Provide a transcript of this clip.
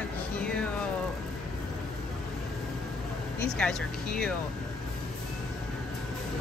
Cute. These guys are cute.